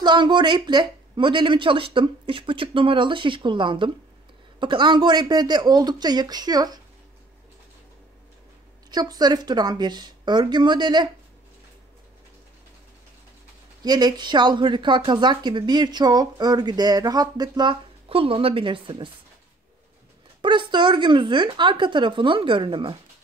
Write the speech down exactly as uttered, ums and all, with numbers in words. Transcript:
Angora iple modelimi çalıştım. üç buçuk numaralı şiş kullandım. Bakın angora ipe de oldukça yakışıyor. Çok zarif duran bir örgü modeli. Yelek, şal, hırka, kazak gibi birçok örgüde rahatlıkla kullanabilirsiniz. Burası da örgümüzün arka tarafının görünümü.